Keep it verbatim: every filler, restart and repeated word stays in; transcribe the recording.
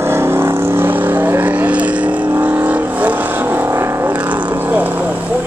forty-two, forty-two, this golf cart, forty.